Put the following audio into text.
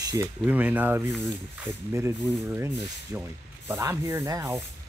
Shit, we may not have even admitted we were in this joint, but I'm here now.